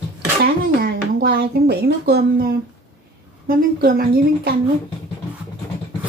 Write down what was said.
Sáng ở nhà hôm qua xuống biển nấu cơm, nấu miếng cơm ăn với miếng canh đó.